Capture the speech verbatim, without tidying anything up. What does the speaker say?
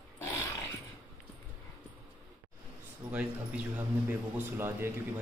So guys अभी जो है हमने बेबो को सुला दिया क्योंकि भाई।